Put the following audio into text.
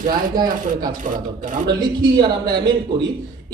জায়গায় আসলে কাজ করা দরকার। আমরা লিখি আর আমরা অ্যামেন্ড করি।